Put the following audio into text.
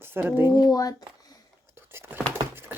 Всередині. От. Тут відкрито, відкрито.